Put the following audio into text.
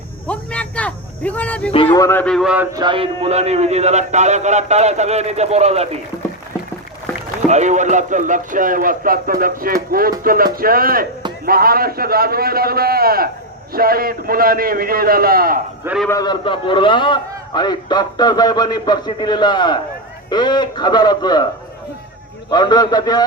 भिगवण भिगवण. शाहीद मुलांनी विजय झाला. टाळ्या करा, टाळ्या सगळ्यांनी त्या पोरासाठी. आई वडिलाचं लक्ष आहे, वस्तादचं लक्ष आहे, कोचचं लक्ष आहे. महाराष्ट्र गाजवायला लागला. शाहिद मुलांनी विजय झाला. गरीबाघरचा पोरगा आणि डॉक्टर साहेबांनी बक्षीस दिलेला 1000चं. पांडुरंग तात्या.